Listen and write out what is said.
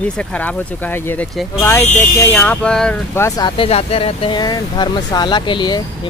से खराब हो चुका है, ये देखिए। तो गाइस देखिए यहाँ पर बस आते जाते रहते हैं धर्मशाला के लिए।